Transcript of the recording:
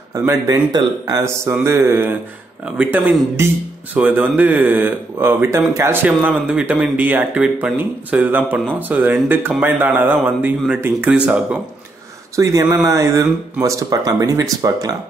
அது மாதிரி dental as வந்து vitamin D. So இது வந்து விட்டமின் கால்சியம் தான் வந்து vitamin D activate பண்ணி ஸோ இதுதான் பண்ணும். ஸோ இது ரெண்டு கம்பைன்ட் ஆனால் தான் வந்து இம்யூனிட்டி இன்க்ரீஸ் ஆகும். ஸோ இது என்னென்ன இதுன்னு ஃபஸ்ட்டு பார்க்கலாம், பெனிஃபிட்ஸ் பார்க்கலாம்.